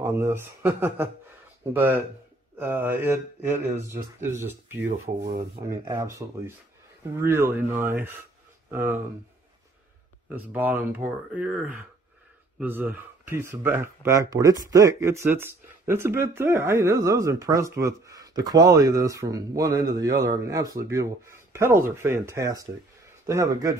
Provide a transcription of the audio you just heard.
On this. But it is just beautiful wood. I mean, absolutely really nice. This bottom part here is a piece of backboard. It's thick. It's a bit thick. I was impressed with the quality of this from one end to the other. I mean, absolutely beautiful. Pedals are fantastic. They have a good